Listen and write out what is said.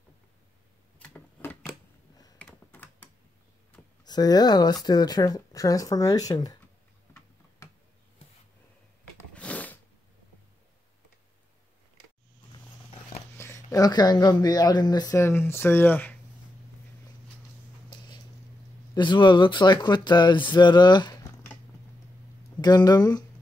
So yeah, let's do the transformation. Okay, I'm gonna be adding this in, so yeah. This is what it looks like with the Zeta Gundam.